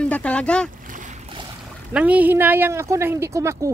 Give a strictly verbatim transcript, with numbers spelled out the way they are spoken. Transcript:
Talaga. Nanghihinayang ako na hindi ko makuha.